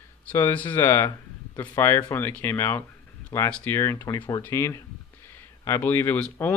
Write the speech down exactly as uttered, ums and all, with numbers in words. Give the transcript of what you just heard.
So this is uh, the Fire Phone that came out last year in twenty fourteen. I believe it was only